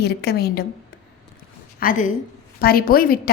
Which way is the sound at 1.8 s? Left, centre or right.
Left.